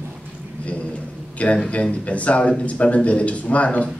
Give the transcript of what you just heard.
Que eran indispensables, principalmente derechos humanos.